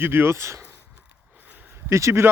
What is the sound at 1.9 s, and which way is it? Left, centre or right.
Speech, right.